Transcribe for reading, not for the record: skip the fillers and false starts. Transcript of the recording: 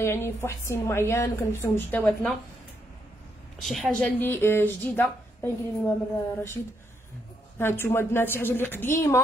يعني في واحد السن معين وكنلبسوهم جداواتنا، شي حاجة اللي جديدة. باين لي النوامر رشيد. ها نتوما البنات، شي حاجة اللي قديمة.